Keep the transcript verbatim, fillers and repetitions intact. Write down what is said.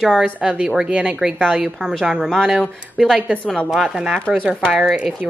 Jars of the organic Great Value Parmesan Romano. We like this one a lot. The macros are fire if you